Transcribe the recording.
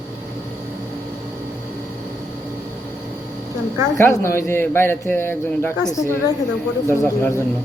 কাজ না, ওই যে বাইরে থেকে একজন ডাকতেছে রেখে দাও, পরে দরজা খোলার জন্য।